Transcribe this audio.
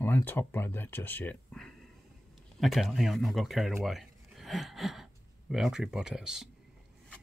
I won't top load that just yet. Okay, hang on, I got carried away. Valtteri Bottas.